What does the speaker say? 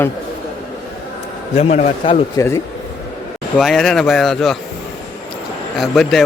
જમણવાર ચાલુ જ છે હજી. તો અહીંયા છે ને ભાઈ, જો આ બધા.